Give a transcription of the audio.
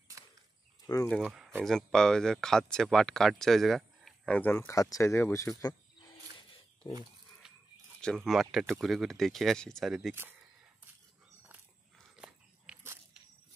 দেখো একজন ওই জায়গায় খাচ্ছে, পাট কাটছে ওই জায়গা, একজন খাচ্ছে ওই জায়গায় বসে বসে। চলো মাঠটা একটু ঘুরে ঘুরে দেখে আসি চারিদিক।